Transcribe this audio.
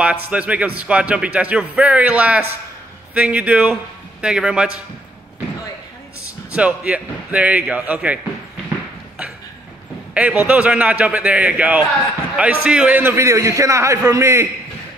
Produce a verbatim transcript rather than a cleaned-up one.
Let's make them squat jumping jacks. Your very last thing you do. Thank you very much. Oh, wait, how do you So, yeah, there you go. Okay. Abel, those are not jumping. There you go. I see you in the video. You cannot hide from me.